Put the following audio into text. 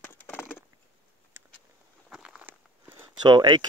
So AK